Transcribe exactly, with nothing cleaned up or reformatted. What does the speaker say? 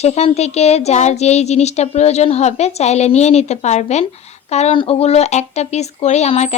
সেখান থেকে যার যেই জিনিসটা প্রয়োজন হবে চাইলে নিয়ে নিতে পারবেন, কারণ ওগুলো একটা পিস করেই আমার।